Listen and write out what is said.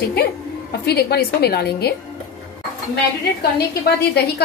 ठीक है। और फिर एक बार इसको मिला लेंगे। मैरिनेट करने के बाद ये दही का।